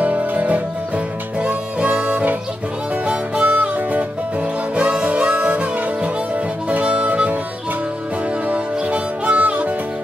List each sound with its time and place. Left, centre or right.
0.0 s music: right
1.4 s music: right
5.0 s harmonica: right
6.3 s music: right
6.9 s music: right
8.5 s music: right